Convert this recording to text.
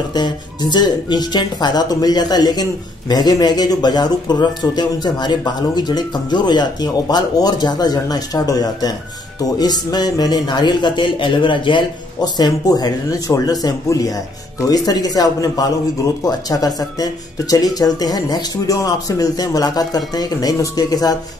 करते हैं, जिनसे इंस्टेंट फ़ायदा तो मिल जाता है, लेकिन महंगे महंगे जो बाजारू प्रोडक्ट्स होते हैं उनसे हमारे बालों की जड़ें कमज़ोर हो जाती हैं और बाल और ज़्यादा झड़ना स्टार्ट हो जाते हैं। तो इसमें मैंने नारियल का तेल, aloe vera gel और shampoo, head and shoulder shampoo लिया है। तो इस तरीके से आप अपने बालों की ग्रोथ को अच्छा कर सकते हैं। तो चलिए चलते हैं नेक्स्ट वीडियो में, आपसे मिलते हैं, मुलाकात करते हैं एक नए नुस्खे के साथ।